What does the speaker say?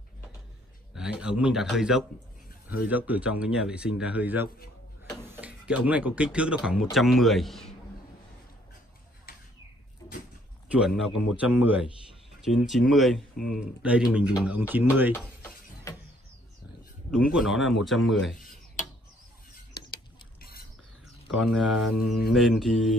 Đấy, ống mình đặt hơi dốc từ trong cái nhà vệ sinh ra hơi dốc. Cái ống này có kích thước là khoảng 110, chuẩn là còn 110 trên 90. Đây thì mình dùng là ống 90, đúng của nó là 110. Còn nền thì